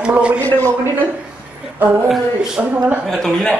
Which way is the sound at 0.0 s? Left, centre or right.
Centre.